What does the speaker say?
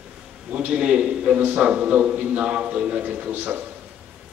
Boo jëlee benn saar bu ndaw, inna a'taynaaka al-kawsar.